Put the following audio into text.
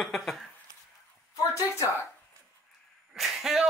For TikTok.